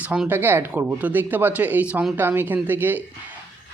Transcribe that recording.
সংটাকে add করব। তো দেখতে পাচ্ছ, এই সংটা আমি এখান থেকে।